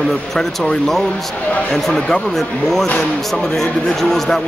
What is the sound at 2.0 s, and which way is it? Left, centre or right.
Speech, left.